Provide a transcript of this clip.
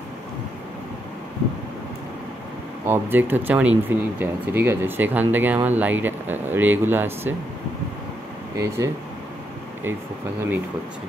Object হচ্ছে আমার ইনফিনিটিতে আছে, ঠিক আছে? সেখান থেকে আমার লাইট রেগুলো আসছে, এসে এই ফোকাসে মিট করছে।